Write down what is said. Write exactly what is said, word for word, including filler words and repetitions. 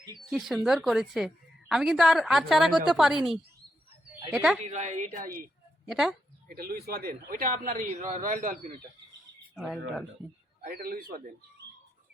কি সুন্দর করেছে। আমি কিন্তু আর আর চারা করতে পারিনি। এটা? এটা ই এটা এটা লুইস ওয়াদেন, ওইটা আপনার রয়্যাল ডলফিন ওইটা। Royal dolphin. আর এটা লুইস ওয়াদেন।